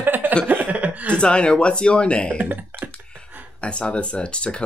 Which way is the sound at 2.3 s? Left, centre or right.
Right.